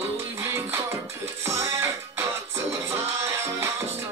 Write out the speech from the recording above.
Louis V carpet. Fire,